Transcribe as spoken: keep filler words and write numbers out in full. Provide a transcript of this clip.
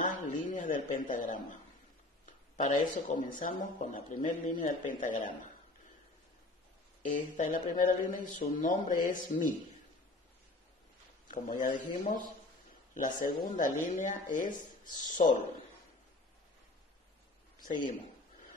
Líneas del pentagrama. Para eso comenzamos con la primera línea del pentagrama. Esta es la primera línea y su nombre es Mi. Como ya dijimos, la segunda línea es Sol. Seguimos.